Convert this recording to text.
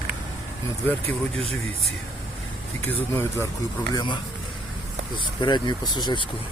Ну, дверки вроді живі ці. Тільки з одною дверкою проблема. З передньою пасажирською.